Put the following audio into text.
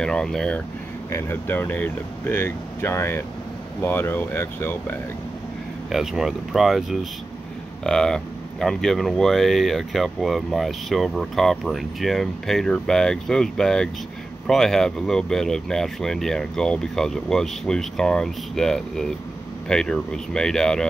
On there and have donated a big giant Lotto XL bag as one of the prizes. I'm giving away a couple of my silver, copper, and gem Paydirt bags. Those bags probably have a little bit of natural Indiana gold because it was sluice cons that the Paydirt was made out of.